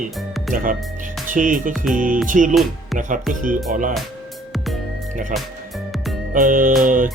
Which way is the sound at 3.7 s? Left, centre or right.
Right.